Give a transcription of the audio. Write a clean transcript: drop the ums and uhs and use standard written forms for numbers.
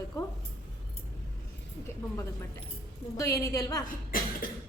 Okay, ಮುಂಭಾಗದ ಬಟ್ಟೆ ಇದು ಏನಿದೆ ಅಲ್ವಾ?